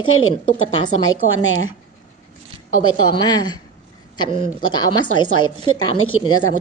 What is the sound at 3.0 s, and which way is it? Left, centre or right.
Speech, centre.